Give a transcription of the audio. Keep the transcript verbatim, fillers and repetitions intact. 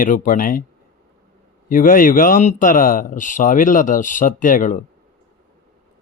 ನಿರೂಪಣೆ ಯುಗ ಯುಗಾಂತರ ಸಾವಿಲ್ಲದ ಸತ್ಯಗಳು.